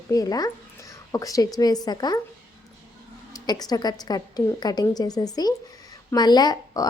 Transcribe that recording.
ఇలా ఒక స్టిచ్ వేసాక ఎక్స్ట్రా ఖర్చు కటింగ్ చేసేసి మళ్ళీ.